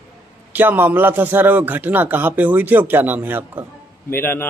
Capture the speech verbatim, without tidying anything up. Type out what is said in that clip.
क्या मामला था सर, और घटना कहाँ पे हुई थी और क्या नाम है आपका? मेरा नाम।